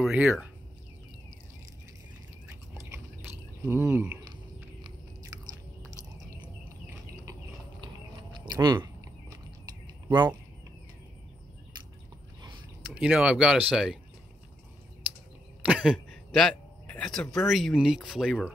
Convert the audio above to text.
Over here. Well, you know, I've got to say, that's a very unique flavor.